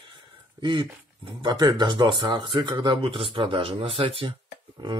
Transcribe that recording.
И опять дождался акции, когда будет распродажа на сайте.